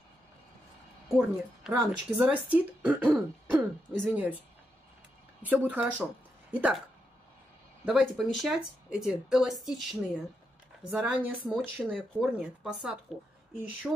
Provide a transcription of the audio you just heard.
Корни раночки зарастит. Извиняюсь. Все будет хорошо. Итак, давайте помещать эти эластичные, заранее смоченные корни в посадку. И еще